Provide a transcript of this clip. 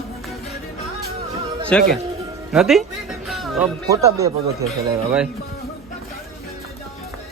છે કે નથી? તો ખોટા બે પગથિયા ચલાવ્યા ભાઈ.